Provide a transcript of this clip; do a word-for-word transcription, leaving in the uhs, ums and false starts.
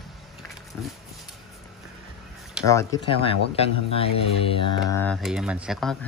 Rồi tiếp theo hàng Quốc Dân hôm nay thì, thì mình sẽ có.